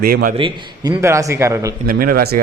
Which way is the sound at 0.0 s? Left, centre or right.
Right.